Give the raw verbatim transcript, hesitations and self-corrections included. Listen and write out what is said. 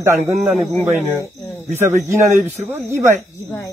दानगोन होननानै बुंबायनो, हिसाबै गिनानै बिसोरबो गिबाय।